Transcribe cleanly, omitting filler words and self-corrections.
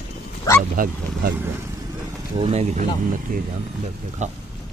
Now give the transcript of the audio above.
भाग जाओ, भाग जाओ। ओम घ्रीं हनुमते जाम खाओ।